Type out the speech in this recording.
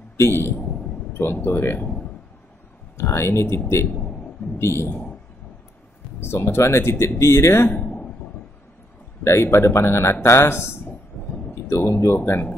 D. Contoh dia. Ini titik D. So macam mana titik D dia? Daripada pandangan atas, kita unjurkan.